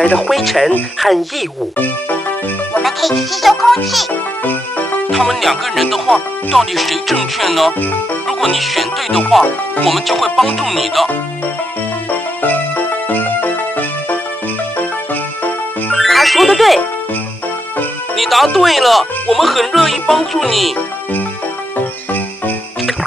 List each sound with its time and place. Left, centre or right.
0.3 s music: centre
2.8 s music: centre
5.1 s music: centre
12.4 s music: left
16.0 s speech: centre
18.1 s music: centre